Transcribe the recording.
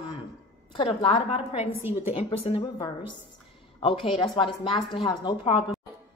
Could have lied about a pregnancy with the Empress in the reverse. Okay, that's why this masculine has no problem.